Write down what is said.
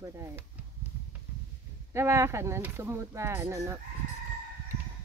บ่ได้ แต่ว่าคันนั้นสมมุติว่าอันนั้นเนาะ